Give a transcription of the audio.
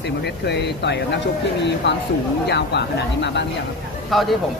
เสมาเพชรเคยต่อยกับนักชกที่มีความสูงยาวกว่าขนาดนี้มาบ้างหรือยังครับ เท่าที่ผม